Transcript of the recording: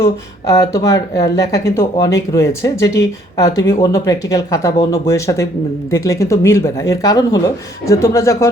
তোমার লেখা কিন্তু অনেক রয়েছে, যেটি তুমি অন্য প্র্যাকটিক্যাল খাতা বা অন্য বইয়ের সাথে দেখলে কিন্তু মিলবে না। এর কারণ হলো যে তোমরা যখন